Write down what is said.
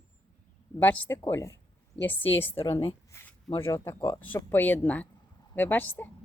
Бачите колір? Я з цієї сторони, може, отако, щоб поєднати. Ви бачите?